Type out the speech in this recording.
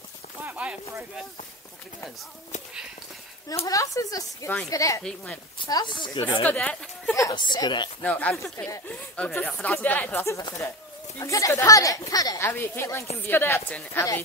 Why am I a private? Because. No, Hadassah's a Fine. Scadet. Caitlin. Hadassah's Scadet. Scadet. A scadet. No, Abby. Okay, yeah, Hadassah's a cadet. Cut it, cut it, cut it. Abby, Caitlin can be a captain. Abby.